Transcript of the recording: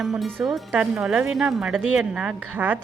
ಮುನಿಸು ತನ್ನೊಲವಿನ ಮಡದಿಯನ್ನು.